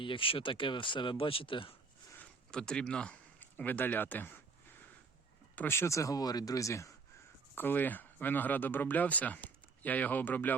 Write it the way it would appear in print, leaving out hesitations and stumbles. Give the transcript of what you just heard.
Якщо таке ви все ви бачите, потрібно видаляти. Про що це говорить, друзі? Коли виноград оброблявся, я його обробляв.